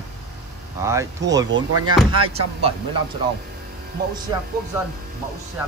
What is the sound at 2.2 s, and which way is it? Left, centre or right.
Speech, centre.